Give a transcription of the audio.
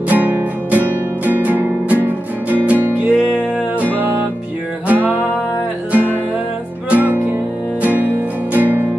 Give up your heart left broken.